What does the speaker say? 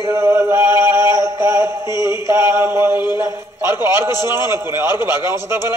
रोला कार्तिका महिना। अर्को सुनाउनु न, कुनै अर्को भाका आउँछ तपाईँलाई?